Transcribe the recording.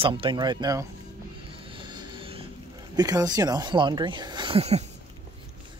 Something right now. Because, you know, laundry.